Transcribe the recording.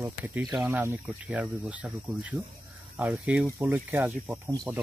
খেতিৰ কাৰণে আমি কঠীয়াৰ ব্যৱস্থাটো কৰিছোঁ আৰু সেই উপলক্ষে আজি প্ৰথম।